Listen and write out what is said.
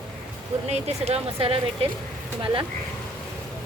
पूर्ण इथे सगळा मसाला भेटेल तुम्हाला.